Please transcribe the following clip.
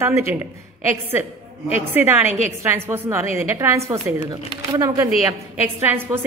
തന്നിട്ടുണ്ട്. എക്സ് ഇതാണെങ്കിൽ X transpose എന്ന് പറഞ്ഞാൽ ഇതിന്റെ ട്രാൻസ്പോസ് എഴുതുന്നു. അപ്പൊ നമുക്ക് എന്ത് ചെയ്യാം? X transpose.